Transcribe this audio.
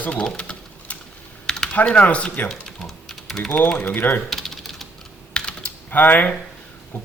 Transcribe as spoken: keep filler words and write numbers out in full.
쓰고 팔이라고 쓸게요. 어, 그리고 여기를 팔.